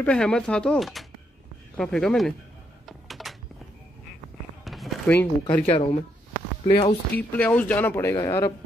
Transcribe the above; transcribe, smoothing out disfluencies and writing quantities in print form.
पे हैमर था तो कहाँ फेंका मैंने? कहीं कर क्या रहा हूँ मैं? प्ले हाउस जाना पड़ेगा यार अब।